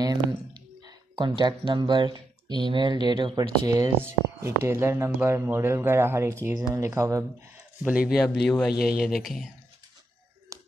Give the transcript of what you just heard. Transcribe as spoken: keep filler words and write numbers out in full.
Name, contact number, email, date of purchase, retailer number, model वगैरह हर एक चीज़ में लिखा हुआ है। बोलीविया ब्लू है ये ये देखें।